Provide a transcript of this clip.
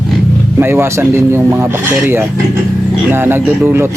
Maiwasan din yung mga bakterya na nagdudulot.